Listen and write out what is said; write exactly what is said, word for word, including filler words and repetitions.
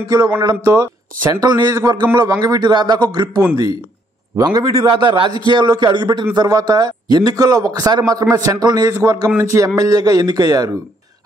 సంఖ్యలో ఉండడంతో సెంట్రల్ నియోజకవర్గంలో వంగవీటి రాధాకు గ్రిప్ ఉంది. వంగవీటి రాధా రాజకీయాల్లోకి అడుగుపెట్టిన తర్వాత ఎన్నికల్లో ఒక్కసారి మాత్రమే సెంట్రల్ నియోజకవర్గం నుంచి ఎమ్మెల్యేగా ఎన్నికయ్యారు.